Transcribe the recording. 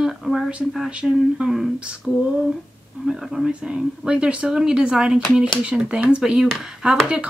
Ryerson Fashion school. Oh my god, what am I saying? Like, there's still gonna be design and communication things, but you have like a